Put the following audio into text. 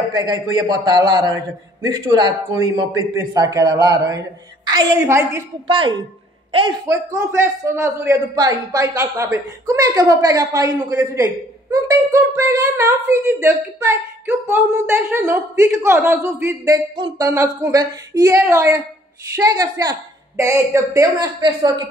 Pegar que eu ia botar laranja misturado com limão pra ele pensar que era laranja. Aí ele vai e diz pro pai. Ele foi, confessou nas orelhas do pai. O pai tá sabendo. Como é que eu vou pegar pai nunca desse jeito? Não tem como pegar não, filho de Deus, que pai, que o povo não deixa não. Fica com os ouvidos dele contando as conversas. E ele, olha, chega-se a... Eu tenho umas pessoas que